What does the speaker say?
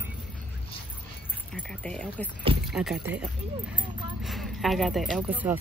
I got that Alka-Seltzer.